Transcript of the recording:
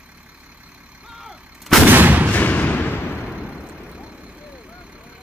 (no speech)